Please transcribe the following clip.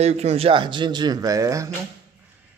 Meio que um jardim de inverno.